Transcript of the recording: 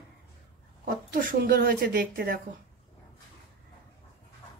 কত সুন্দর হয়েছে দেখতে, দেখো।